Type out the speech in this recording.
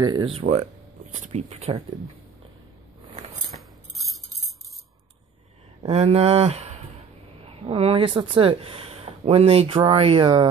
Is what needs to be protected. And, well, I guess that's it. When they dry,